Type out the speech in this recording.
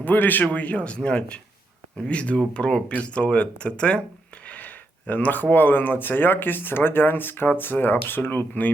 Вирішив і я зняти відео про пістолет ТТ. Нахвалена ця якість радянська, це абсолютний.